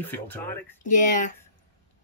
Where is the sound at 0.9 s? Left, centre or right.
Left.